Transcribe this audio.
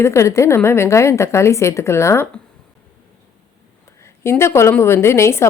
இதுக்கடுத்து நம்ம வெங்காயம் தக்காளி சேர்த்துக்கலாம். இந்த குழம்பு வந்து நெய்.